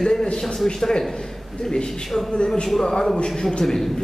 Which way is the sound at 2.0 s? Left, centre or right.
Centre.